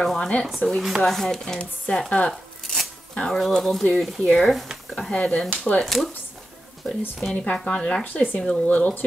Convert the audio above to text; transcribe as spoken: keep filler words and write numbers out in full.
On it, so we can go ahead and set up our little dude here. Go ahead and put, whoops, put his fanny pack on. It actually seems a little too